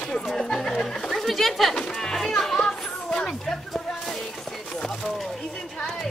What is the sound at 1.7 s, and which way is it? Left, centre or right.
Children playing, left.